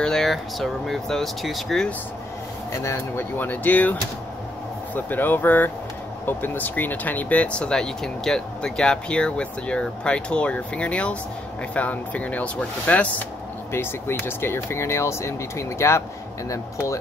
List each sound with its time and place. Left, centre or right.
0.0 s speech: centre
2.7 s speech: left
3.3 s speech: left
13.7 s speech: left